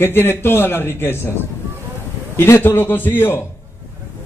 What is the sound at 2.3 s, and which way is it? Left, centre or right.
A man's voice, left.